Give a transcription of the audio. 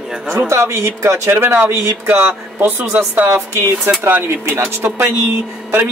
Žlutá výhybka, červená výhybka, posun zastávky, centrální vypínač topení, první.